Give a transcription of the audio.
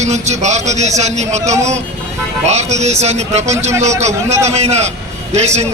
నుంచి భారతదేశాన్ని మొత్తము భారతదేశాన్ని ప్రపంచంలో ఒక ఉన్నతమైన దేశంగా.